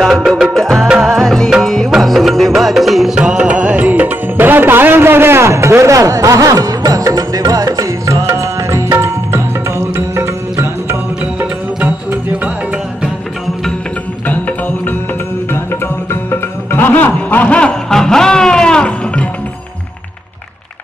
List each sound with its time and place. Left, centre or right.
0.0 s music: centre; by 11.0 s right
16.1 s music: left; by 19.2 s centre